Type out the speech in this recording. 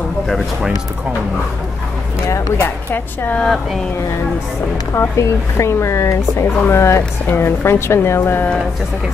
That explains the cone. Yeah, we got ketchup and some coffee creamers, hazelnuts, and French vanilla, just in case.